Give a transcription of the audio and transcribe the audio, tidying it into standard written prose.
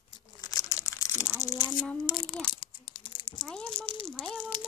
Maja, mamo, ja. Maja, mamo, Maja, mamo.